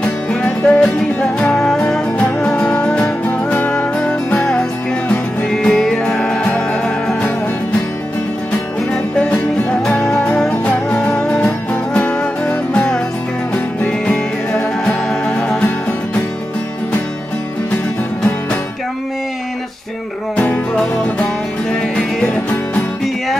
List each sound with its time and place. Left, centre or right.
0.0 s music: centre
5.5 s music: centre
9.8 s music: left
14.1 s music: centre
20.3 s music: centre